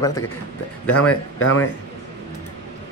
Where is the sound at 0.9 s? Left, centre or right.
Left.